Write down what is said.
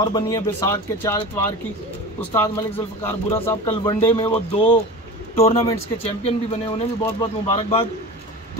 और बनी है बैसाख के 4 इतवार की। उस्ताद मलिक ज़ुल्फ़िकार बुरा साहब कल वनडे में वो 2 टूर्नामेंट्स के चैंपियन भी बने, उन्हें भी बहुत बहुत मुबारकबाद।